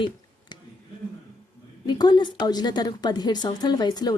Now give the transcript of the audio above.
Nicholas Aujla తనకు 17 సంవత్సరాల వయసులో.